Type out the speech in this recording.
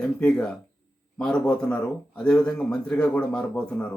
ఎంపీగా మారబోతున్నారు. అదేవిధంగా మంత్రిగా కూడా మారబోతున్నారు.